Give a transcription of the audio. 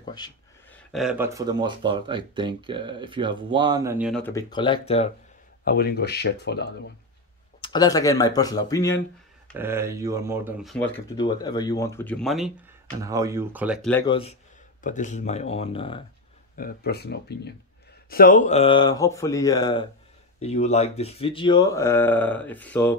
Question. But for the most part, I think if you have one and you're not a big collector, I wouldn't go shit for the other one. But that's again my personal opinion. You are more than welcome to do whatever you want with your money and how you collect Legos, but this is my own personal opinion. So hopefully you like this video. If so,